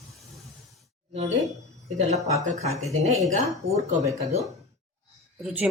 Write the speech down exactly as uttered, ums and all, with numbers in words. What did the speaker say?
ನೋಡಿ, ಇದೆಲ್ಲ ಪಾಕಕ್ಕೆ ಹಾಕಿದ್ದೀನಿ. ಈಗ ಊರ್ಕೋಬೇಕದು. ರುಚಿ.